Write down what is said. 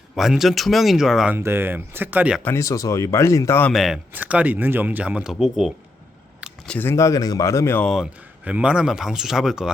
완전 투명인 줄 알았는데 색깔이 약간 있어서 이 말린 다음에 색깔이 있는지 없는지 한번 더 보고, 제 생각에는 이거 마르면 웬만하면 방수 잡을 것.